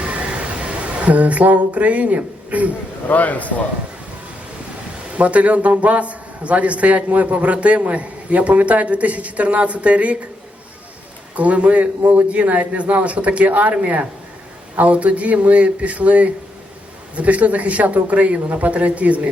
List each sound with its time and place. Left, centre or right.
0.0 s a sound: right
3.1 s a man's voice: left
5.1 s a man's voice: right
11.3 s a man's voice: right